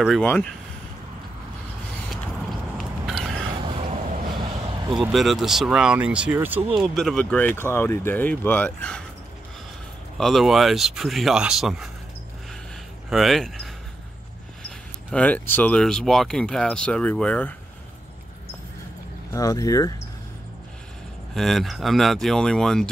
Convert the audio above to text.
Everyone. A little bit of the surroundings here. It's a little bit of a gray, cloudy day, but otherwise pretty awesome. All right. So there's walking paths everywhere out here, and I'm not the only one.